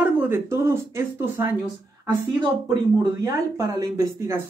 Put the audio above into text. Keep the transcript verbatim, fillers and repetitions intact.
Largo de todos estos años ha sido primordial para la investigación.